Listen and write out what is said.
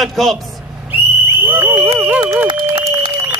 Cops.